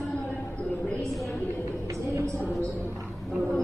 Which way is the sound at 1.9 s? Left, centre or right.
Right.